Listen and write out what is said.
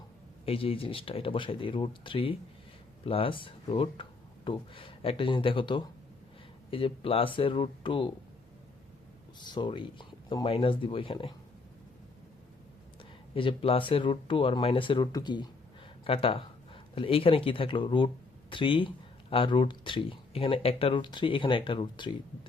এই যে এই জিনিসটা, এটা বসাই দিই, root three plus root two. একটা জিনিস দেখো তো, এই যে প্লাসের root two, sorry, তো মাইনাস দিব এখানে। এই যে প্লাসের রুট টু আর মাইনাসের রুট টু কি কাটা। তাহলে এইখানে কি থাকলো? রুট থ্রি আর রুট থ্রি। এখানে একটা রুট থ্রি, এখানে একটা রুট থ্রি।